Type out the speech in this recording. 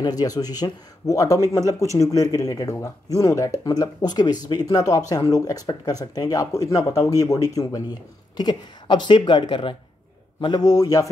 Energy association, वो atomic मतलब कुछ न्यूक्लियर के रिलेटेड होगा, you know that, मतलब उसके बेसिस पे इतना तो आपसे हम लोग एक्सपेक्ट कर सकते हैं कि आपको इतना पता होगा ये बॉडी क्यों बनी है, ठीक है। अब सेफ गार्ड कर रहा है मतलब वो, या फिर।